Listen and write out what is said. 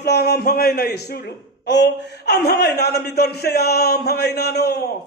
Tlanga hmangaina Isu lu. Aw, a hmangaina na mi dawn hlei a, hmangaina naw.